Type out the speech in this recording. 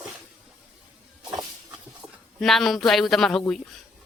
નાનું તો આવ્યું તમારે હગું.